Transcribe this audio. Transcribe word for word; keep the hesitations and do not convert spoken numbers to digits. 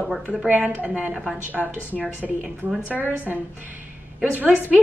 That work for the brand, and then a bunch of just New York City influencers, and it was really sweet.